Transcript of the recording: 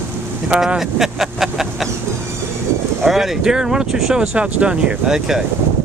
Alrighty. Darren, why don't you show us how it's done here? Okay.